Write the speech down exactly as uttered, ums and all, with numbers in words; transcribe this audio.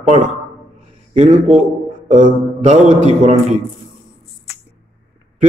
पढ़, इनको दावत दी कुरान की। फिर।